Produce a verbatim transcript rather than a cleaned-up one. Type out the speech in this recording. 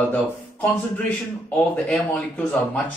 The concentration of the air molecules are much